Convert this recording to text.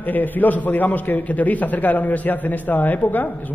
Filósofo, digamos, que teoriza acerca de la universidad en esta época, que es un